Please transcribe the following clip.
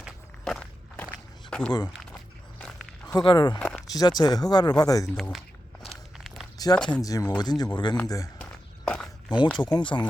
그걸 허가를 지자체에 허가를 받아야 된다고. 지자체인지 뭐 어딘지 모르겠는데 농어촌 공상.